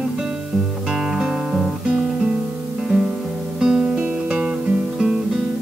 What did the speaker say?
(no speech)